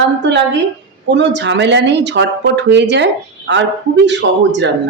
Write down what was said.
লাগে, কোনো ঝামেলা নেই, ঝটপট হয়ে যায় আর খুবই সহজ রান্না।